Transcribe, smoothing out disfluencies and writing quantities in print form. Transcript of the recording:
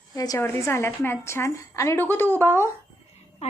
याच्यावरती झाल्यात मॅच छान. आणि डुगू, तू उभा हो.